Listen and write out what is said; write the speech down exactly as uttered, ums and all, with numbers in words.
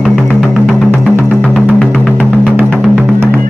(no speech)